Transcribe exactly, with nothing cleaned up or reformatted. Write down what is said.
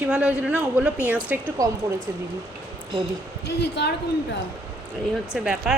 ভালো হয়েছিল না, ও বললো পেঁয়াজটা একটু কম পড়েছে দিদি বৌদি। এই কার কোনটা? এই হচ্ছে ব্যাপার।